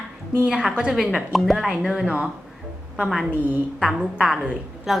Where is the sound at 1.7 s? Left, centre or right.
Centre.